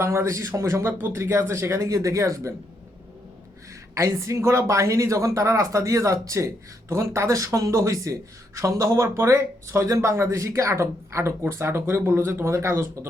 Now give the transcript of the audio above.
বাংলাদেশি সময় সংবাদ পত্রিকা আছে, সেখানে গিয়ে দেখে আসবেন। আইন শৃঙ্খলা বাহিনী যখন তারা রাস্তা দিয়ে যাচ্ছে তখন তাদের সন্দেহ হয়েছে। সন্দেহ হওয়ার পরে 6 জন বাংলাদেশিকে আটক করছে। আটক করে বললো যে তোমাদের কাগজপত্র।